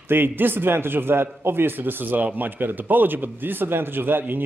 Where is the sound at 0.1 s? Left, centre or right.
Right.